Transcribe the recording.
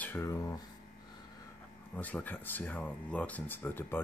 Let's look at see how it looks into the debug.